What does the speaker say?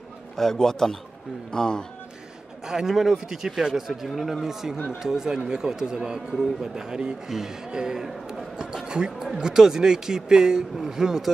Guhatana. Hanyuma niba ufite ikipe ya Gasogi muri ino minsi nk'umutoza, nyuma y'uko abatoza bakuru badahari, gutoza ino ekipe nk'umutoza.